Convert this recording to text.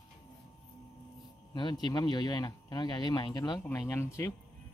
Nữa anh chim cắm dừa vô đây nè, cho nó ra cái màng cho nó lớn con này nhanh xíu.